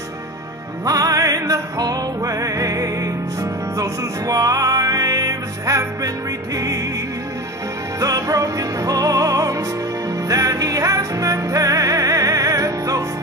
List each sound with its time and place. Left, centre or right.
0.8 s music: right
8.0 s music: right